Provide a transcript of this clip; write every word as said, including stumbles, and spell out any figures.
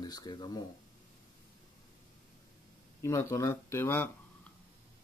ですけれども、今となっては。